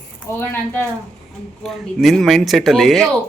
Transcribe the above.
ಹೋಗೋಣ ಅಂತ ಅನ್ಕೊಂಡಿದ್ದೆ. ನಿನ್ನ ಮೈಂಡ್ ಸೆಟ್ಟಲ್ಲಿ.